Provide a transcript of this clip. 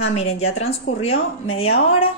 Miren, ya transcurrió media hora.